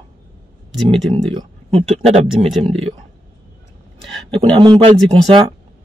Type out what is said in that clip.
Di mete m deyò. Nou tout nèt ap di mete m deyò. Men kounye a moun pral di konsa.